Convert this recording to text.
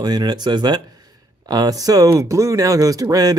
The internet says that. So blue now goes to red.